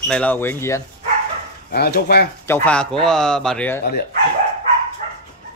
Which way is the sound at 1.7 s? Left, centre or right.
Left.